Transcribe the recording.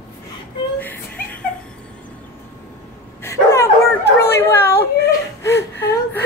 That worked really well.